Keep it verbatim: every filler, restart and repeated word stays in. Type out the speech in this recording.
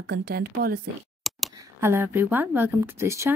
Content policy. Hello everyone, welcome to this channel.